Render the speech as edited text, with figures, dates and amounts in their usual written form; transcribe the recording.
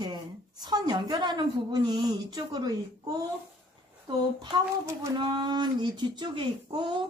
선 연결하는 부분이 이쪽으로 있고 또 파워 부분은 이 뒤쪽에 있고.